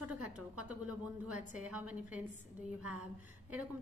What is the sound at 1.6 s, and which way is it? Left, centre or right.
Speech, centre.